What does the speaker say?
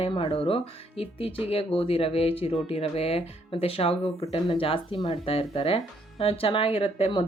ಮಾಡೋರು. ಇತ್ತೀಚೆಗೆ ಗೋಧಿ ರವೆ, ಚಿರೋಟಿ ರವೆ ಮತ್ತು ಶಾವಿಗೆ ಉಪ್ಪಿಟ್ಟನ್ನು ಜಾಸ್ತಿ ಮಾಡ್ತಾ ಇರ್ತಾರೆ. ಚೆನ್ನಾಗಿರುತ್ತೆ.